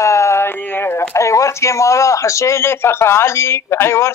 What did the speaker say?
Êwertkê mala Husênê Feqe Elî Êwert.